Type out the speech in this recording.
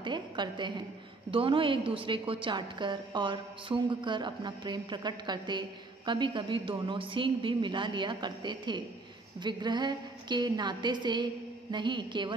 करते हैं। दोनों एक दूसरे को चाटकर और सूंघकर अपना प्रेम प्रकट करते। कभी कभी दोनों सींग भी मिला लिया करते थे। विग्रह के नाते से नहीं, केवल।